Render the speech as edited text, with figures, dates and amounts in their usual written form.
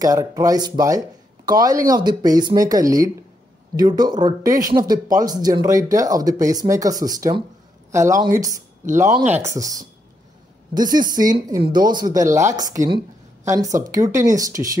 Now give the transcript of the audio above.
Characterized by coiling of the pacemaker lead due to rotation of the pulse generator of the pacemaker system along its long axis. This is seen in those with a lax skin and subcutaneous tissue.